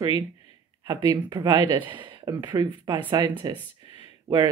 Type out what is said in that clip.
Have been provided and proved by scientists, whereas